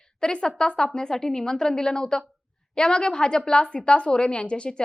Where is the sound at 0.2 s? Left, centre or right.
Left.